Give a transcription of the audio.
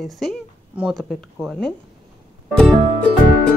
వేసి మూత పెట్టుకోవాలి.